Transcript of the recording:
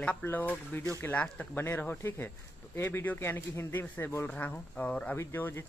आप लोग वीडियो के लास्ट तक बने रहो, ठीक है। तो ये वीडियो के यानी कि हिंदी से बोल रहा हूँ और अभी जो।